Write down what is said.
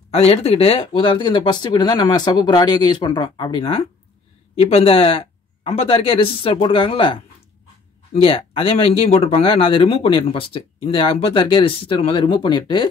அதை எடுத்துக்கிட்டு உதாரணத்துக்கு இந்த ஃபஸ்ட்டு பின் தான் நம்ம சப்வூஃபர் ஆடியோக்கு யூஸ் பண்ணுறோம் அப்படின்னா, இப்போ இந்த 56K resistor போட்டிருக்காங்களா இங்கே, அதே மாதிரி இங்கேயும் போட்டிருப்பாங்க. நான் அதை ரிமூவ் பண்ணிடணும் ஃபஸ்ட்டு. இந்த 56K resistor முதல்ல ரிமூவ் பண்ணிவிட்டு.